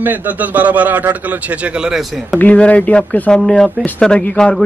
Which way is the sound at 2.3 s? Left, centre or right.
Left.